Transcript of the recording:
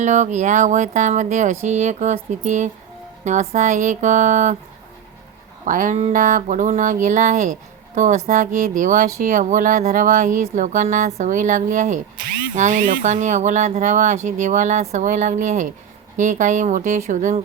लोक, या उभयतांमध्ये अशी एक स्थिती, असा एक पायंडा पडून गेला आहे. तो असा की देवाशी अबोला धरावा हीच लोकांना सवय लागली आहे आणि लोकांनी अबोला धरावा अशी देवाला सवय लागली आहे. हे काही मोठे शोधून.